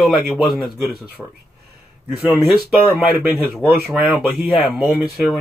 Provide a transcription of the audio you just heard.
Like it wasn't as good as his first. You feel me? His third might have been his worst round, but he had moments here and